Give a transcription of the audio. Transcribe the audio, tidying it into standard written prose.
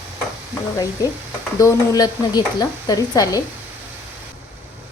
बघा, इथे दोन उलटणं घेतलं तरी चालेल.